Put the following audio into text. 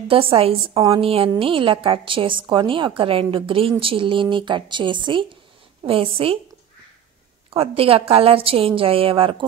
పెద్ద సైజ్ ఆనియన్ని ఇలా కట్ చేసుకొని ఒక 2 గ్రీన్ చిల్లీని కట్ చేసి వేసి కొద్దిగా కలర్ చేంజ్ అయ్యే వరకు.